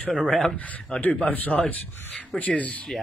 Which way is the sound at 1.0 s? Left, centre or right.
Left.